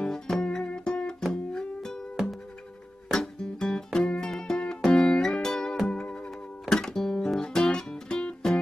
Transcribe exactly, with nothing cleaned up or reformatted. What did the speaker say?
(no speech)